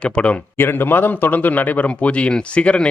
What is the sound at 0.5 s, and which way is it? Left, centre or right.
A man's voice, left.